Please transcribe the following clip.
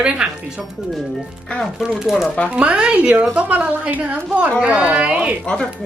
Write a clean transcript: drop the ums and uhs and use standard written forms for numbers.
เป็นถังสีชมพู อ้าวก็รู้ตัวเหรอปะ ไม่เดี๋ยวเราต้องมาละลายน้ำก่อนไง อ๋อแต่